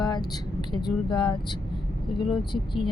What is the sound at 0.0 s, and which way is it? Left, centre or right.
Speech, centre.